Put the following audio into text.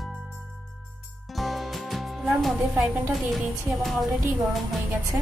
চুলার মধ্যে ফ্রাই প্যানটা দিয়ে দিয়েছি এবং অলরেডি গরম হয়ে গেছে।